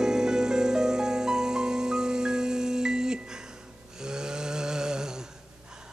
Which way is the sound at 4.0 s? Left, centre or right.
Centre.